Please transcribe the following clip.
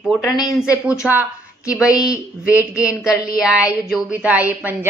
Reporter ने इनसे पूछा कि भाई वेट गेन कर लिया है, ये जो भी था, ये पंजाब।